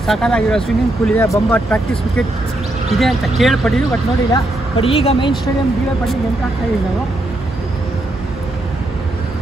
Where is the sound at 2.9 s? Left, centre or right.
Centre.